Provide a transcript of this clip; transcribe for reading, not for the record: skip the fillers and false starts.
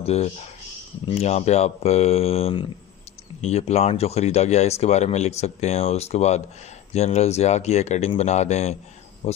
यहाँ पे आप ये प्लांट जो ख़रीदा गया है इसके बारे में लिख सकते हैं और उसके बाद जनरल ज़िया की एक हेडिंग बना दें।